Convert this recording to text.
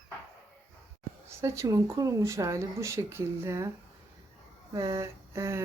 Saçımın kurumuş hali bu şekilde ve